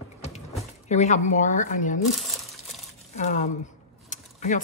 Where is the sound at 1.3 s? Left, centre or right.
Left.